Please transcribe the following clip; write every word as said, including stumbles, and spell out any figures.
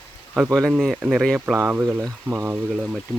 അതുപോലെ നിറയെ പ്ലാവുകൾ, മാവുകൾ, മറ്റു.